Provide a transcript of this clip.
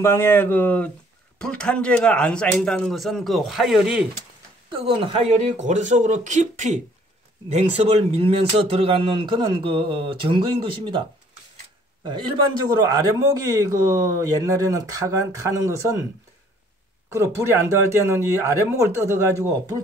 방에 그 불탄재가 안 쌓인다는 것은 그 화열이, 뜨거운 화열이 고래 속으로 깊이 냉습을 밀면서 들어가는 그런 그 증거인 것입니다. 일반적으로 아랫목이 그 옛날에는 타는 것은, 그리고 불이 안 들어갈 때는 이 아랫목을 뜯어 가지고 불